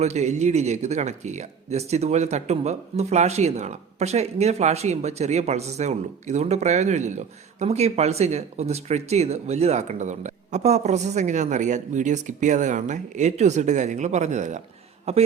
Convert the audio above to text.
LED-യിലേക്ക് ഇത് കണക്ട് ചെയ്യുക. ജസ്റ്റ് ഇതുപോലെ തട്ടുമ്പോൾ ഒന്ന് ഫ്ലാഷ് ചെയ്യുന്ന കാണാം. പക്ഷേ ഇങ്ങനെ ഫ്ലാഷ് ചെയ്യുമ്പോൾ ചെറിയ പൾസസേ ഉള്ളൂ. ഇതുകൊണ്ട് പ്രയോജനമില്ലല്ലോ. നമുക്ക് ഈ പൾസിനെ ഒന്ന് സ്ട്രെച്ച് ചെയ്ത് വലുതാക്കേണ്ടതുണ്ട്. അപ്പോൾ ആ പ്രോസസ്സ് എങ്ങനെയാണെന്നറിയാൻ വീഡിയോ സ്കിപ്പ് ചെയ്യാതെ കാണണേ. A to Z കാര്യങ്ങൾ പറഞ്ഞു തരാം. അപ്പോൾ